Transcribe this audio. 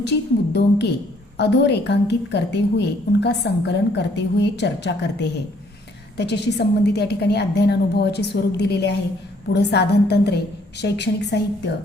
उचित मुद्दों के अधोरेखांकित करते हुए उनका संकलन करते हुए चर्चा करते हैं. त्याच्याशी संबंधित या ठिकाणी अध्ययन अनुभवाचे स्वरूप दिलेले आहे. पुढं साधन तंत्रे, शैक्षणिक साहित्य.